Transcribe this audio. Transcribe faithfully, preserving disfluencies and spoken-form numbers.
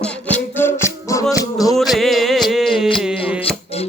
নিঠুর বন্ধুরে।